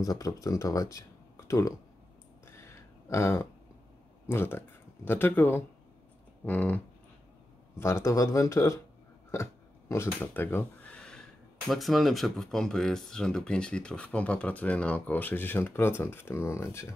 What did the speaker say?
Zaprezentować Cthulhu. A może tak, dlaczego warto w Adventure? Może dlatego. Maksymalny przepływ pompy jest rzędu 5 litrów. Pompa pracuje na około 60% w tym momencie.